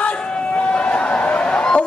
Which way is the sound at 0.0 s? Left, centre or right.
Left.